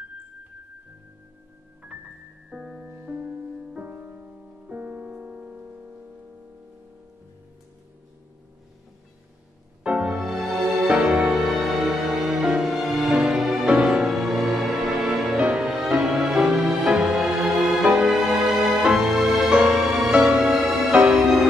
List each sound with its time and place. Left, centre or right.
2.5 s music: centre
2.9 s music: right
9.8 s music: centre
10.9 s music: centre
14.1 s music: centre
20.9 s music: centre